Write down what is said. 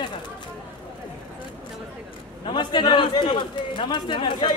नमस्ते नमस्ते नमस्ते।